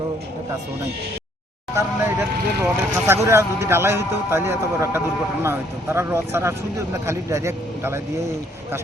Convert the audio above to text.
কাজও নাই। কারণে এটা যদি রডের খাঁচা করে যদি ঢালাই হইতো, তাহলে এত বড় একটা দুর্ঘটনা হইতো। তারা রড ছাড়া শুধু এমনি খালি ডাইরেক্ট ঢালাই দিয়ে এই কাজ।